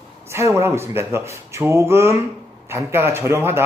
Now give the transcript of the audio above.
사용을 하고 있습니다. 그래서 조금 단가가 저렴하다.